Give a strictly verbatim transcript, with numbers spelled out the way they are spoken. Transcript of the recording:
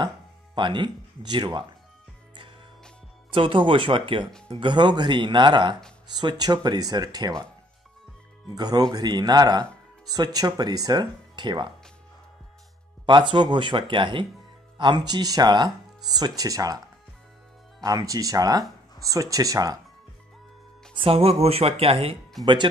पाणी जिरवा. चौथं घोषवाक्य, घरोघरी नारा स्वच्छ परिसर ठेवा. घरोघरी नारा स्वच्छ परिसर ठेवा. पाचवं घोषवाक्य आहे, आमची शाळा स्वच्छ शाळा. आमची शाळा स्वच्छ शाळा. सहावं घोषवाक्य आहे, बचत.